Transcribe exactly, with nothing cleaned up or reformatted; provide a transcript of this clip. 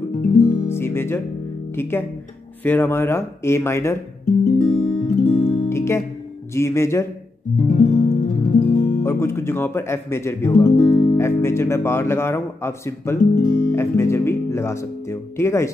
सी major, ठीक है। फिर हमारा ए माइनर, ठीक है, जी मेजर, और कुछ कुछ जगहों पर एफ मेजर भी होगा। एफ मेजर मैं बाहर लगा रहा हूँ, आप simple F major भी लगा सकते हो, ठीक है गाइस।